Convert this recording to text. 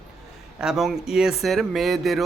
এবং ইএসের মেয়েদেরও।